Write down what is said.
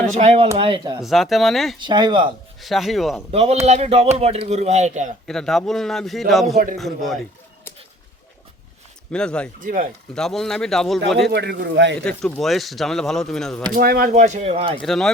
শাহিওয়াল ভাই এটা। যাতে মানে? শাহিওয়াল। শাহিওয়াল। ডবল লাভি ডবল বডির গরু ভাই এটা। এটা ডাবল নাভি ডাবল বডির গরু ভাই। বডি। মিনাজ ভাই। জি ভাই। ডাবল নাভি ডাবল বডি। বডির গরু ভাই। এটা একটু বয়স জানালে ভালো হতো মিনাজ ভাই। 9 মাস বয়স হবে ভাই। এটা 9।